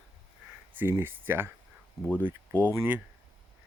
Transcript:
Ці місця будуть повні.